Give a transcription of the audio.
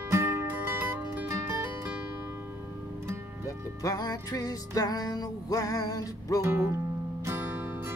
Let the pine trees line the winding road.